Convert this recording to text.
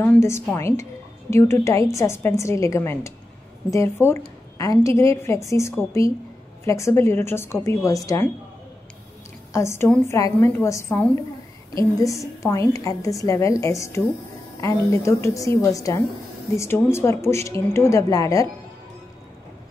This point due to tight suspensory ligament. Therefore, antegrade flexible ureteroscopy was done. A stone fragment was found in this point at this level S2 and lithotripsy was done. The stones were pushed into the bladder.